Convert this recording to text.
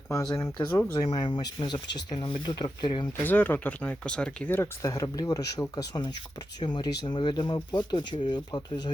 Магазин МТЗОК. Займаємось ми запчастинами до тракторів МТЗ, роторної косарки Віракс та граблів Ворошилка Сонечко. Працюємо різними видами оплати, чи оплатою з